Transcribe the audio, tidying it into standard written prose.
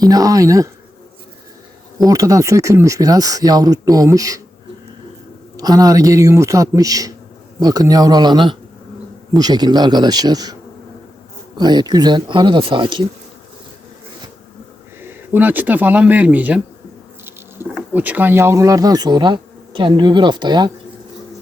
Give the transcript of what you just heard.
Yine aynı. Ortadan sökülmüş biraz. Yavru doğmuş. Ana arı geri yumurta atmış. Bakın yavru alanı bu şekilde arkadaşlar. Gayet güzel. Arı da sakin. Buna çıta falan vermeyeceğim. O çıkan yavrulardan sonra kendi öbür haftaya.